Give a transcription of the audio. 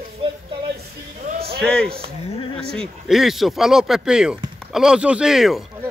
6-5. Isso, falou, Pepinho. Falou, Zuzinho.